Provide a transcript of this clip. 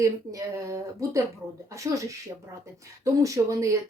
Бутерброди. А що ж ще брати? Тому що вони.